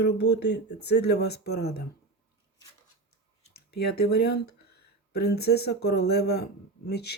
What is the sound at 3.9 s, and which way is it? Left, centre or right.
Speech, left.